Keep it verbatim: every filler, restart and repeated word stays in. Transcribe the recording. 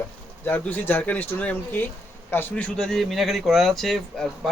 জারদুসি ঝাড়খান্ড স্টোনের, এমনকি কাশ্মীরি সুতা দিয়ে মিনাকারি করা আছে। আর।